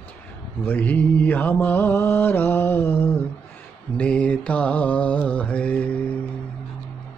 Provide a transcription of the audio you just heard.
वही हमारा नेता है।